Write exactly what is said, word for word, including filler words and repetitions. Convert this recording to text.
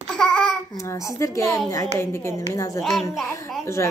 Сиздерге айтайын дегеним, мен азыр уже.